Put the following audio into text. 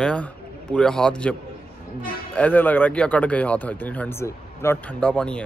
पूरे हाथ जब ऐसे लग रहा है कि अकड़ गए हाथ इतनी ठंड से, इतना ठंडा पानी है।